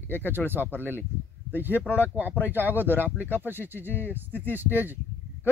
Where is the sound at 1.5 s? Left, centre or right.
Right.